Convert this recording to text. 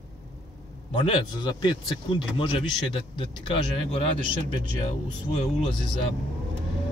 Ma ne, za 5 sekundi može više da ti kaže nego Rade Šerbedžija u svojoj ulozi za.